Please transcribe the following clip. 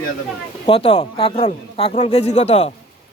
কত কাঁকরোল? কাঁকরোল কেজি কত?